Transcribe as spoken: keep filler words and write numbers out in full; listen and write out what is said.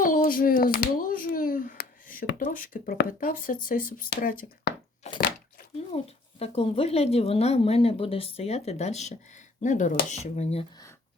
Зволожую, зволожую, щоб трошки пропитався цей субстратик. Ну, от, в такому вигляді вона в мене буде стояти далі на дорощування.